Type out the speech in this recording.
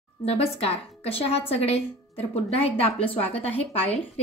नमस्कार, कसे आहात सगळे? तर पुन्हा एकदा आपलं स्वागत आहे पायल.